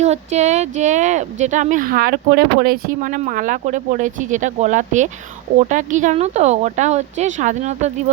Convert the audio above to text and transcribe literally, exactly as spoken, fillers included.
হচ্ছে যে যেটা আমি হার করে পরেছি, মানে মালা করে পরেছি যেটা গলাতে, ওটা কি জানো তো, ওটা হচ্ছে স্বাধীনতা দিবস।